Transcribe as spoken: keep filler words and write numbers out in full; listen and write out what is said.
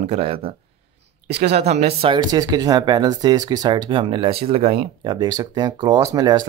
कराया था। इसके साथ हमने साइड से इसके जो है पैनल्स थे, इसकी साइड पे हमने लेसेस लगाई हैं, आप देख सकते हैं क्रॉस में लेस।